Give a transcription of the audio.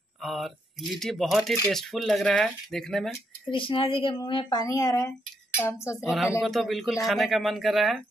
और लिट्टी बहुत ही टेस्टफुल लग रहा है देखने में। कृष्णा जी के मुंह में पानी आ रहा है, तो हम सोच रहे और हमको तो बिल्कुल खाने का मन कर रहा है।